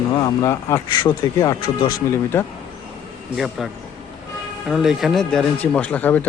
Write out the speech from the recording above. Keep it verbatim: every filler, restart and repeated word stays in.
আমরা আটশো থেকে আটশো দশ মিলিমিটার গ্যাপ রাখবো, কারণ এখানে দেড় ইঞ্চি মশলা খাবে।